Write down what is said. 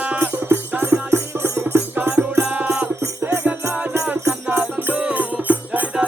దాయి సింగారుడా, రేగల్లా నా కన్నా తందు.